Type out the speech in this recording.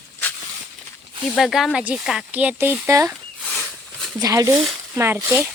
ही बघा, माझी काकी आता इथं झाडू मारते.